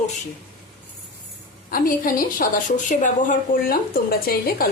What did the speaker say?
সর্ষে। আমি এখানে সাদা সর্ষে ব্যবহার করলাম, তোমরা চাইলে কালো।